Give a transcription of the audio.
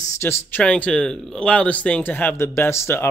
Just trying to allow this thing to have the best